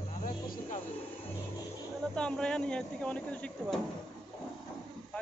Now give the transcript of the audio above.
আরো এক বছর কাজ হবে। তাহলে তো আমরা এর থেকে অনেক কিছু শিখতে পারবো।